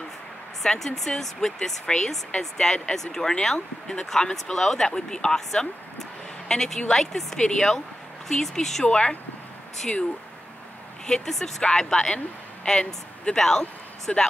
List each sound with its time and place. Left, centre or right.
0.7 s speech: centre
7.3 s speech: centre
8.8 s speech: left
11.1 s speech: centre